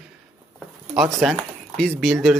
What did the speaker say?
Aksen biz bildirdik.